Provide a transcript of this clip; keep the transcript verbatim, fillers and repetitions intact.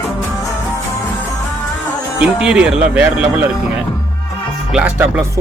இன்டீரியர்லாம் வேறு லெவலில் இருக்குங்க. கிளாஸ் டாப்லாம்.